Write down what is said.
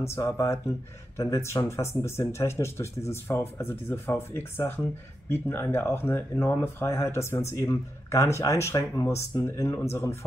Zu arbeiten, dann wird es schon fast ein bisschen technisch durch dieses also diese VFX-Sachen bieten einem ja auch eine enorme Freiheit, dass wir uns eben gar nicht einschränken mussten in unseren